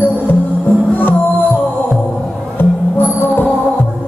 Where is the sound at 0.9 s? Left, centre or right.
Left.